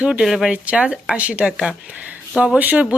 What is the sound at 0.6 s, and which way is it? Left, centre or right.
Speech, right.